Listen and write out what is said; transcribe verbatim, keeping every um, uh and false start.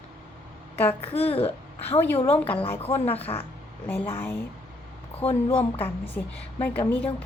ก็คือเราอยู่รวมกันหลายคนเนาะค่ะ หลายหลาย คนรวมกันจั่งซี้ มันก็มีเทิง